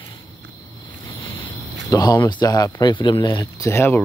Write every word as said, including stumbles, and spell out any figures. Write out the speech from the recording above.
The homeless that I pray for them to, to have a